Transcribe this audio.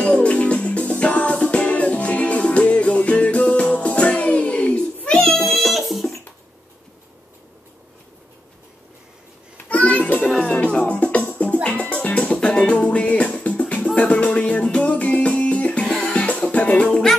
Sauce and cheese, wiggle, jiggle, freeze. Freeze. We need something else on top. Pepperoni, pepperoni and boogie. A pepperoni.